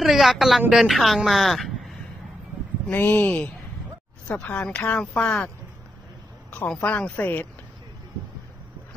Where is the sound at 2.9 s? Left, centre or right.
Left.